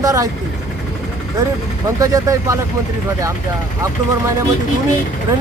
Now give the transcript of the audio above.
आहेत ती, तरी पंकजाताई पालकमंत्रीच होत्या आमच्या. ऑक्टोबर महिन्यामध्ये दोन्ही.